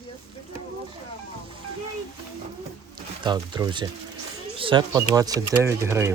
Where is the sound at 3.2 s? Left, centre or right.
Centre.